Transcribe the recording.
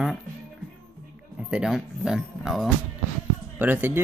If they don't, then oh well. But if they do,